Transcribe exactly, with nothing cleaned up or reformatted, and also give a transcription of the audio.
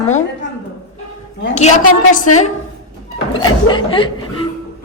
কি কাম করছে?